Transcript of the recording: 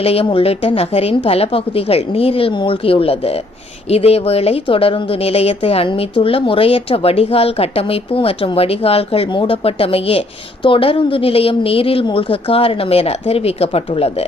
நிலையம் உள்ளிட்ட நகரின் பல பகுதிகள் நீரில் மூழ்கியுள்ளது. இதேவேளை தொடருந்து நிலையத்தை அண்மித்துள்ள முறையற்ற வடிகால் கட்டமைப்பு மற்றும் வடிகால்கள் மூடப்பட்டமையே தொடருந்து நிலையம் நீரில் மூழ்க காரணம் என தெரிவிக்கப்பட்டுள்ளது.